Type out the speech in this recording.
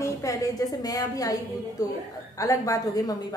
पहले जैसे मैं अभी आई हूँ तो अलग बात हो गई, मम्मी।